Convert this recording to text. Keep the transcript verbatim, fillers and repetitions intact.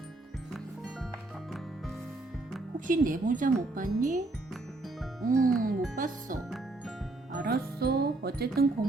혹시 내 모자 못 봤니? 응, 못 봤어. 알았어. 어쨌든 고마워.